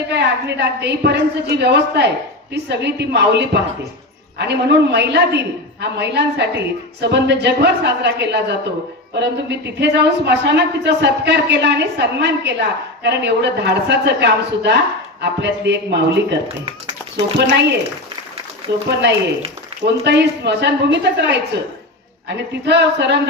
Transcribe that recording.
काय अग्निडाग देईपर्यंत जी व्यवस्था आहे ती सगळी ती माऊली पाहते. आणि म्हणून महिला दिन हा महिलांसाठी सबंध जगभर साजरा केला जातो. परंतु मी तिथे जाऊन स्मशानात तिचा सत्कार केला आणि सन्मान केला, कारण एवढं धाडसाचं काम सुद्धा आपल्यातली एक माऊली करते. सोपं नाहीये, सोपं नाहीये. कोणतंही स्मशानभूमीतच राहायचं आणि तिथं सरण.